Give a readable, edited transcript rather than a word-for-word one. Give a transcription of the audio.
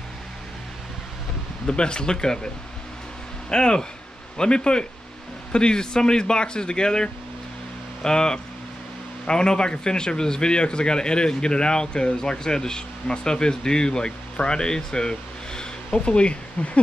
The best look of it. Oh, let me put some of these boxes together. I don't know if I can finish it for this video because I got to edit and get it out, because like I said, my stuff is due like Friday, so hopefully.